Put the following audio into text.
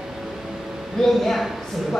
เรื่องเนี้ยสวยกว่า